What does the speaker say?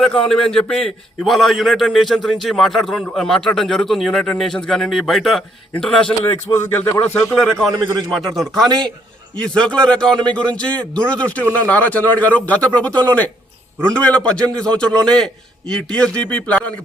Economy అని చెప్పి ఇవాళ యునైటెడ్ నేషన్స్ నుంచి మాట్లాడటం జరుగుతుంది. యునైటెడ్ నేషన్స్ కానివ్వండి, బయట ఇంటర్నేషనల్ ఎక్స్పోజర్కి వెళ్తే కూడా సర్క్యులర్ ఎకానమీ గురించి మాట్లాడుతున్నారు. కానీ ఈ సర్క్యులర్ ఎకానమీ గురించి దూరదృష్టి ఉన్న నారా చంద్రబాబు గారు గత ప్రభుత్వంలోనే 2018 సంవత్సరంలోనే ఈ టీఎస్డిపి ప్లాన్.